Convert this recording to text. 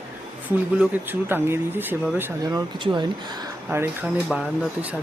ফুলগুলোকে শুধু টাঙিয়ে দিয়েছি, সেভাবে সাজানোর কিছু হয়নি। আর এখানে বারান্দাতে।